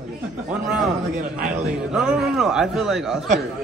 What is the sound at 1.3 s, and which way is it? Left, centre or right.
Speech, right.